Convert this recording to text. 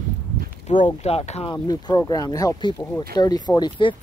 Broke.com new program to help people who are 30, 40, 50.